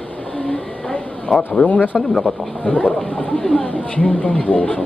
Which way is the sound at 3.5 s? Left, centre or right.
Left.